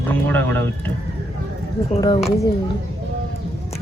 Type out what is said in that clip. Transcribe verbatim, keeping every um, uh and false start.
একদম গোড়া গোড়া উঠতো। গোড়া উড়ে যাবে।